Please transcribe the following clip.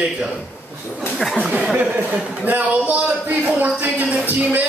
Jacob. Now, a lot of people were thinking that Team